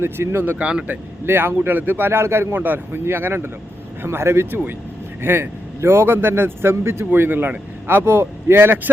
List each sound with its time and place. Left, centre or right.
0.0 s speech: right
0.6 s speech: centre
1.2 s a man's voice: right
2.6 s a man's voice: right